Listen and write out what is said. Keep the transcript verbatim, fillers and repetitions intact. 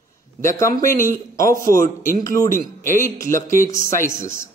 The company offered including eight luggage sizes.